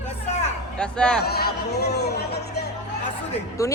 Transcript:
कसं? असू दे. तुम्ही.